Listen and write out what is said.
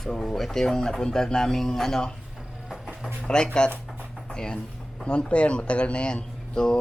So, ito yung napundar naming ano, cut. Ayan. Noon pa yan, matagal na yan. So,